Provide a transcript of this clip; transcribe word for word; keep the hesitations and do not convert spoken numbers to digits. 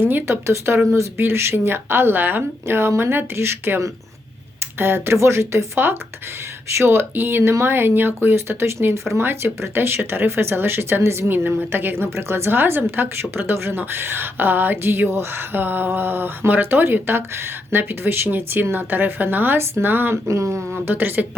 Тобто в сторону збільшення, але мене трішки тривожить той факт, що і немає ніякої остаточної інформації про те, що тарифи залишаться незмінними, так як, наприклад, з газом, так, що продовжено а, дію а, мораторію, так, на підвищення цін на тарифи на газ на, до тридцять